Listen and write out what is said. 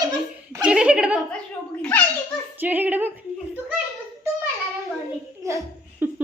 चिवे, इकडे बघ. चिवे, इकडे बघ. तू खाली बस, तू मला रंगवले.